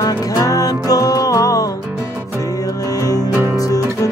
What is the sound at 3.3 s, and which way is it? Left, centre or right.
Music, right.